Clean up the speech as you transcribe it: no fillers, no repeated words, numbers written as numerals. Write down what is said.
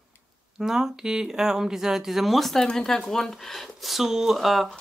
Ne, die, um diese Muster im Hintergrund zu